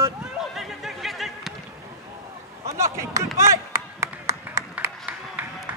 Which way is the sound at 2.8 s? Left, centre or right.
Right.